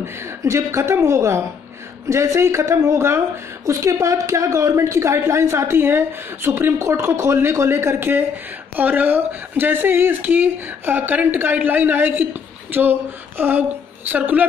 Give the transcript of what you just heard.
जब ख़त्म होगा, जैसे ही ख़त्म होगा उसके बाद क्या गवर्नमेंट की गाइडलाइंस आती हैं सुप्रीम कोर्ट को खोलने को लेकर के, और जैसे ही इसकी करंट गाइडलाइन आएगी, जो सर्कुलर।